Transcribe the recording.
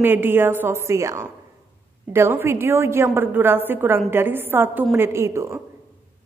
Media sosial. Dalam video yang berdurasi kurang dari 1 menit itu,